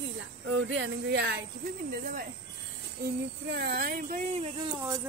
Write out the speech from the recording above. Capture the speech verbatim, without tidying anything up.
गैला। औ, दैयानो गैया, इखि फैफिनदो जाबाय। बेनिफ्राय बै बे दलङाव।